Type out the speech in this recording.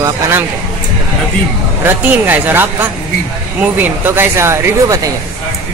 आपका नाम क्या है? रतीन। रतीन गाइस, और आपका? मुबीन। तो गाइस रिव्यू बताइए।